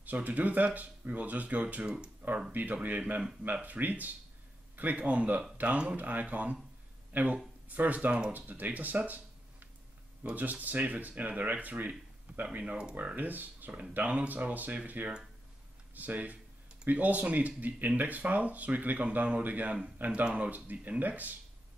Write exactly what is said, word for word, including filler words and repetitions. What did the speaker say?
So to do that, we will just go to our B W A mem mapped reads, click on the download icon, and we'll first download the dataset. We'll just save it in a directory that we know where it is. So in downloads, I will save it here, save. We also need the index file, so we click on download again and download the index.